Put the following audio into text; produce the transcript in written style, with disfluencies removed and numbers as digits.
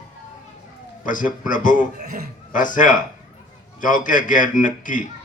પછી પ્રભુ હસ્યા, જાઓ કે ઘેર નક્કી.